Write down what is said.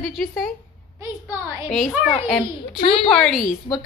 Did you say? Baseball and Baseball and two parties. What